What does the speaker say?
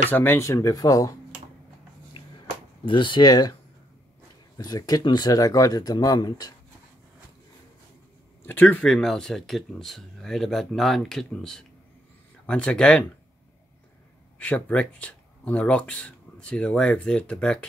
As I mentioned before, this here with the kittens that I got at the moment, two females had kittens. I had about 9 kittens. Once again, shipwrecked on the rocks. See the wave there at the back.